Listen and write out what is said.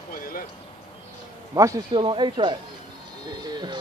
My shit's still on 8-track.